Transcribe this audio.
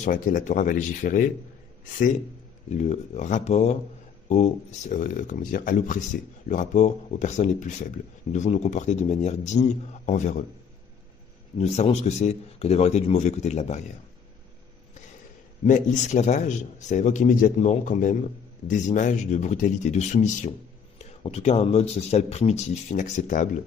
Sur laquelle la Torah va légiférer, c'est le rapport à l'oppressé, le rapport aux personnes les plus faibles. Nous devons nous comporter de manière digne envers eux. Nous savons ce que c'est que d'avoir été du mauvais côté de la barrière. Mais l'esclavage, ça évoque immédiatement quand même des images de brutalité, de soumission. En tout cas, un mode social primitif, inacceptable.